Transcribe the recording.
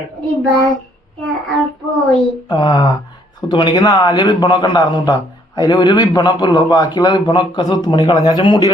പോയി. ആ, സ്വത്തുമണിക്ക് 4 റിബണൊക്കെ ഉണ്ടായിരുന്നു കേട്ടോ. അതിലൊരു റിബണൊക്കെ ഉള്ളു, ബാക്കിയുള്ള റിബണൊക്കെ സ്വത്തുമണി കളഞ്ഞാ മുടി.